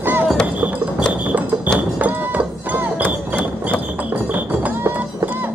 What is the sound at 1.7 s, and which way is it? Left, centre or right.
Mechanisms, right.